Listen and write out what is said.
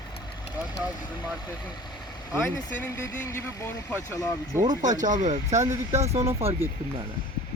Bak abi bizim marketin. Aynı senin dediğin gibi boru paçalı abi. Çok güzel. Boru paça abi. Sen dedikten sonra fark ettim ben.